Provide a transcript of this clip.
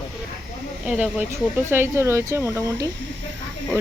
এই দেখো, এই ছোটো সাইজও রয়েছে মোটামুটি।